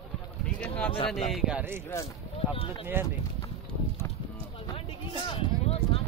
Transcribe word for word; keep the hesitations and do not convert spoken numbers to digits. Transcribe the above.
Tingnan sa camera ni Gary. Upload niya yan eh.